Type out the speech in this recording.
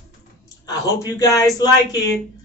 I hope you guys like it.